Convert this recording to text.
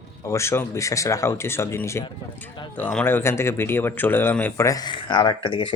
অবশ্য বিশ্বাস রাখা উচিত সব জিনিসে। তো আমরা ওইখান থেকে বেরিয়ে আবার চলে গেলাম এরপরে আর একটা দিকে।